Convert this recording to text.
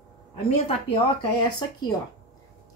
A minha tapioca é essa aqui, ó.